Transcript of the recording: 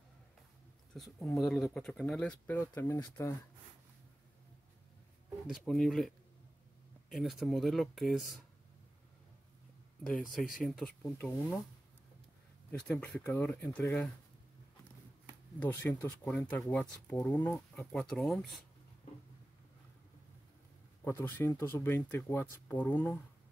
Este es un modelo de 4 canales, pero también está disponible en este modelo que es de 600.1. Este amplificador entrega 240 watts por 1 a 4 ohms, 420 watts por 1.